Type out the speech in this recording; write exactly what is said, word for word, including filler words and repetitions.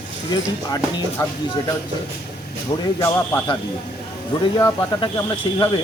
Creative art নিয়ে ভাবছি, সেটা হচ্ছে ঝরে যাওয়া পাতা দিয়ে। ঝরে যাওয়া পাতাটাকে আমরা সেইভাবে।